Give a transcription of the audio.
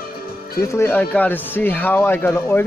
Seriously, I gotta see how I gotta organize.